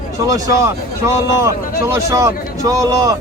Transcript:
1600, 16, 1600, 16।